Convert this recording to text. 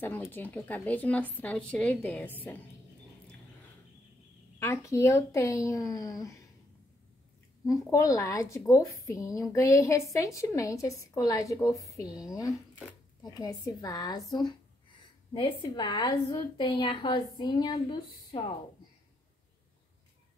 Essa mudinha que eu acabei de mostrar, eu tirei dessa. Aqui eu tenho um colar de golfinho. Ganhei recentemente esse colar de golfinho. Tá aqui nesse vaso. Nesse vaso tem a rosinha do sol.